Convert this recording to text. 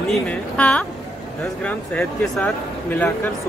में हाँ 10 ग्राम शहद के साथ मिलाकर।